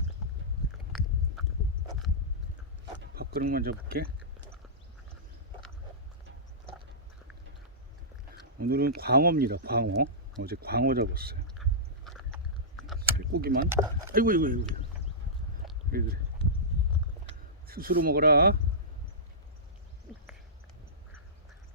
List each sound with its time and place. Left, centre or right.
3.0 s speech: right
8.6 s speech: right
11.5 s chewing: centre
13.0 s a sound: right
14.1 s speech: right
15.9 s speech: right
17.7 s speech: right